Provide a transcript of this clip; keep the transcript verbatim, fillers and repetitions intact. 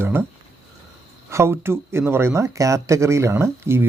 How to എന്ന് പറയുന്ന കാറ്റഗറിയിലാണ് ഈ.